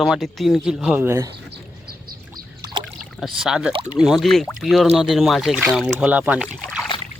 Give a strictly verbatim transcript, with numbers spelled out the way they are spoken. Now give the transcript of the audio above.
মোটামুটি তিন কিলো হবে। আর সাদা নদীর, পিওর নদীর মাছ, একদম ঘোলা পানি।